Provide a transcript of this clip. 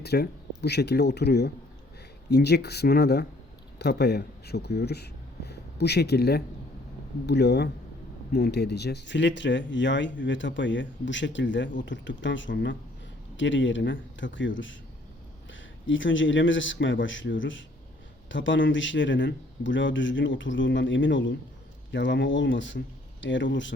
Filtre bu şekilde oturuyor. İnce kısmına da tapaya sokuyoruz. Bu şekilde bloğa monte edeceğiz. Filtre, yay ve tapayı bu şekilde oturttuktan sonra geri yerine takıyoruz. İlk önce elimize sıkmaya başlıyoruz. Tapanın dişlerinin bloğa düzgün oturduğundan emin olun. Yalama olmasın. Eğer olursa.